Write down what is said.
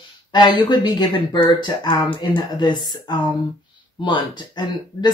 You could be giving birth in this month. And this